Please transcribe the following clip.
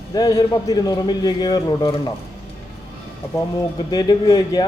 ഇത് ഏകദേശം ഒരു 100-200 മില്ലിയൊക്കെ വരുള്ളൂ ഒരെണ്ണം. അപ്പോൾ മൂക്കത്തേറ്റ് ഉപയോഗിക്കുക.